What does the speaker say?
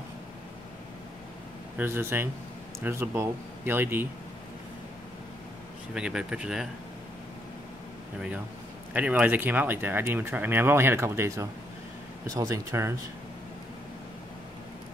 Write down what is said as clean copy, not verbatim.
There's the thing. There's the bulb, the LED. See if I can get a better picture of that. There we go. I didn't realize it came out like that. I didn't even try. I mean, I've only had a couple days, so this whole thing turns.